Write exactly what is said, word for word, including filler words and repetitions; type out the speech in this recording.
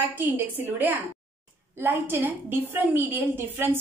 ഇൻഡെക്സിലൂടെയാണ്. ലൈറ്റിന് different മീഡിയയിൽ different.